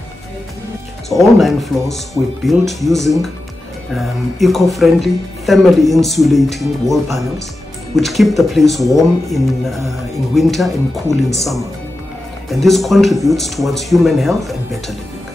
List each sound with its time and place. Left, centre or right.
1.4 s speech: centre